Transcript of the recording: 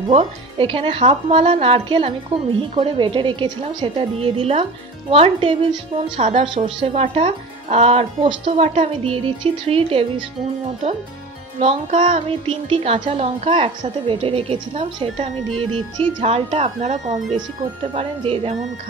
এখানে হাফ মালা নারকেল আমি খুব মিহি করে বেটে রেখেছিলাম, সেটা দিয়ে দিলাম। 1 টেবিল স্পুন সাদা সর্ষে বাটা আর পোস্ত বাটা আমি দিয়ে দিচ্ছি 3 টেবিল স্পুন মতন। লঙ্কা আমি 3টি কাঁচা লঙ্কা একসাথে বেটে রেখেছিলাম, সেটা আমি দিয়ে দিচ্ছি। ঝালটা আপনারা কম বেশি করতে পারেন, যে যেমন।